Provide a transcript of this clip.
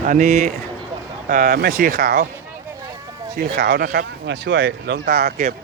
อันนี้ แม่ชีขาว ชีขาวนะครับ มาช่วยหลวงตาเก็บ